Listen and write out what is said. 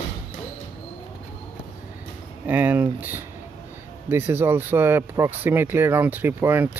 And this is also approximately around 3.3